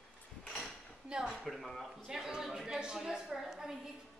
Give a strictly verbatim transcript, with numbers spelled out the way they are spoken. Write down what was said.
No. Just put it in my mouth and You can't really drink while you No, she goes first. have I mean he.